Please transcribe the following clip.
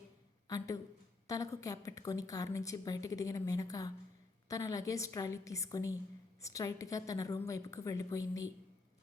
అంటూ తలకు క్యాప్ పెట్టుకొని కారు నుంచి బయటికి దిగిన మేనక తన లగేజ్ ట్రాలీ తీసుకుని స్ట్రైట్గా తన రూమ్ వైపుకు వెళ్ళిపోయింది.